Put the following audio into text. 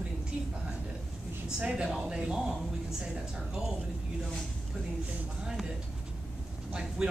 Put any teeth behind it. We can say that all day long, we can say that's our goal, but if you don't put anything behind it, like, we